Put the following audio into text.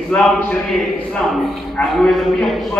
Islamu, sheria ya Kiislamu, angeweza pia kuswali.